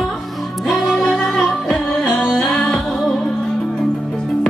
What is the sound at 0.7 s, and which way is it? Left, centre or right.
Music, centre.